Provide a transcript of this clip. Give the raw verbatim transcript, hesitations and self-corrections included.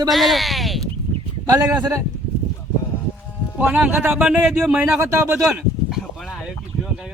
બાર બાર લાગલા sir. કોના અંગત આબાર નહીં, એ દિવસ મહિના કરતા બધો ને. પણ આવ્યો કીધું.